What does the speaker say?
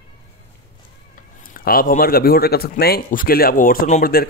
आप हमारे अभी ऑर्डर कर सकते हैं, उसके लिए आपको व्हाट्सएप नंबर दे।